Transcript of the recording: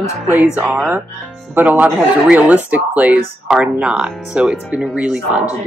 Plays are, but a lot of times realistic plays are not. So it's been really fun to do.